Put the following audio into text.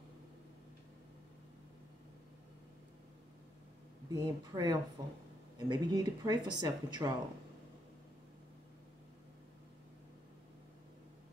Being prayerful. And maybe you need to pray for self-control.